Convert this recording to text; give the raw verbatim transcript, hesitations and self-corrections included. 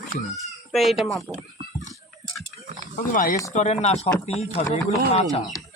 তো এইটা মাপো। কাকিমা, স্টোরের না, সব ইট হবে, এগুলো কাঁচা।